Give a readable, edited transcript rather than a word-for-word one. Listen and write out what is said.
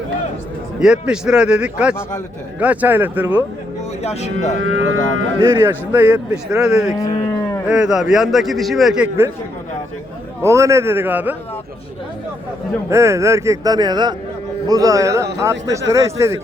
70 lira dedik. Kaç aylıktır bu? Bu yaşında burada abi. Bir yaşında 70 lira dedik. Evet abi, yandaki dişi mi erkek mi? Ona ne dedik abi? Evet, erkek danaya da buzağa da 60 lira istedik.